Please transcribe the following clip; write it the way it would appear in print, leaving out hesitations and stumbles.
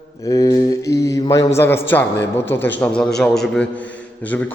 I mają zawias czarny, bo to też nam zależało, żeby.